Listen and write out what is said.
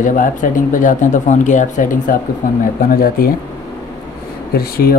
जब app setting पे जाते हैं तो फ़ोन की ऐप सेटिंग्स आपके फ़ोन में ओपन हो जाती है। फिर शी।